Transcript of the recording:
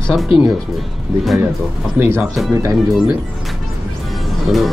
सब किंग है उसमें, देखा जाए तो अपने हिसाब से अपने टाइम जोन में। मतलब।